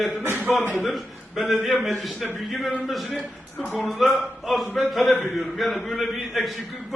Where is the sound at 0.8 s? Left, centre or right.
Centre.